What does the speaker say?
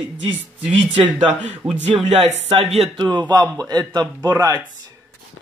Действительно удивлять, советую вам это брать.